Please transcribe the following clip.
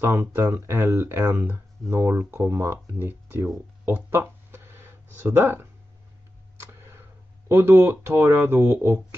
Konstanten ln 0,98. Sådär. Och då tar jag då och